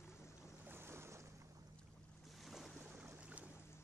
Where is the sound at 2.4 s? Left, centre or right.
Centre.